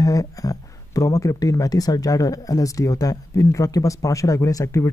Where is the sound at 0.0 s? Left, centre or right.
Left.